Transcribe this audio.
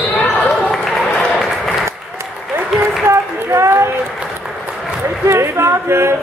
They can't stop you, Kev. They can't stop you.